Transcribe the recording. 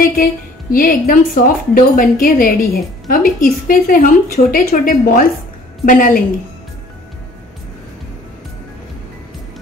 कि ये एकदम सॉफ्ट डो बनके रेडी है। अब इसमें से हम छोटे छोटे बॉल्स बना लेंगे।